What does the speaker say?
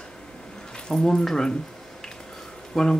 I'm wondering when I'm